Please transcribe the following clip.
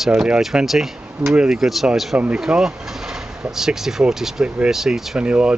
So the i20, really good sized family car. Got 60-40 split rear seats for any large.